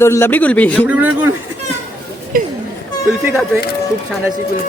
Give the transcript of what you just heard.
लबडी कुल्फी. कुल्फी खातोय, खूप छान अशी कुल्फी.